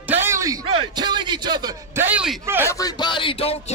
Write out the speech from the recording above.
Daily. Right. Killing each other daily. Right. Everybody don't care.